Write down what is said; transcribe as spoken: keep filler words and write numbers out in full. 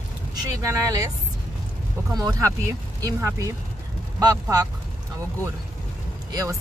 Three grand or less. We come out happy, him happy, bag pack, and we're good. Yeah, we.